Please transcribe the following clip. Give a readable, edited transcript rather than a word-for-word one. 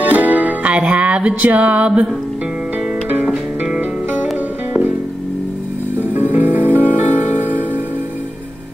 I'd have a job.